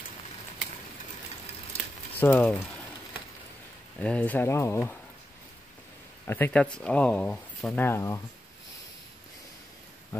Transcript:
So, is that all? I think that's all for now.